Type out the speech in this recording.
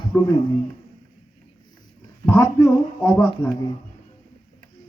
আশ্রমে নেই। ভাবতেও অবাক লাগে।